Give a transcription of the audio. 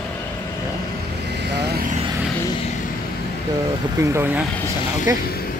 Ya, kita nanti ke Heping Towernya di sana. Oke.